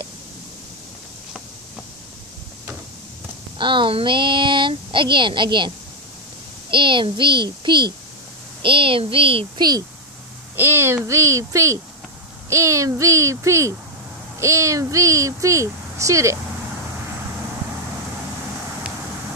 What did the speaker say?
Oh man. Again, again. MVP. MVP. MVP. MVP. MVP. Shoot it.